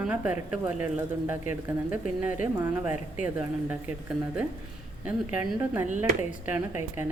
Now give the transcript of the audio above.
മാങ്ങ പെരട്ട് പോലെയുള്ളത് ഉണ്ടാക്കിയെടുക്കുന്നുണ്ട്. പിന്നെ ഒരു മാങ്ങ വരട്ടിയതുമാണ് ഉണ്ടാക്കിയെടുക്കുന്നത്. രണ്ടും നല്ല ടേസ്റ്റാണ് കഴിക്കാൻ.